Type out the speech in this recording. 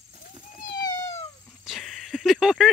What are